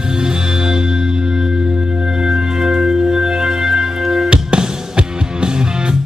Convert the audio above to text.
(no speech)